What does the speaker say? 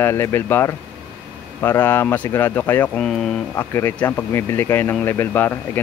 Level bar para masigurado kayo kung accurate yan pag bumibili kayo ng level bar.